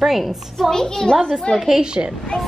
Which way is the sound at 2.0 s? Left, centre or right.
Right.